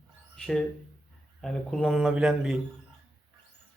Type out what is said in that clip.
İşe yani kullanılabilen bir.